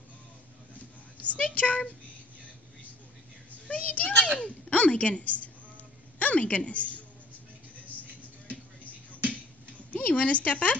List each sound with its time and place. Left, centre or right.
1.2 s a child's voice: left
3.6 s a child's voice: left
9.8 s speech: left